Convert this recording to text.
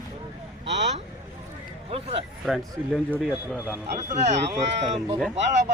Friends, ಇಲ್ಲೊಂದು ಜೋಡಿ ಎತ್ತುಗಳು ಅದಾವ ನೋಡಿ. ಈ ಜೋಡಿ ತೋರಿಸ್ತಾ ಇದ್ದೀನಿ ನಿಮಗೆ.